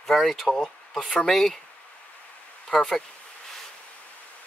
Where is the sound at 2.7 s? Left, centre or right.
Centre.